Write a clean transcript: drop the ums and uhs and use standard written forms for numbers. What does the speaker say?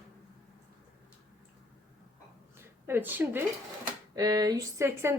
Evet, şimdi 180